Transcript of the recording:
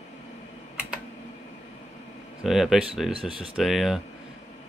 So yeah, basically this is just a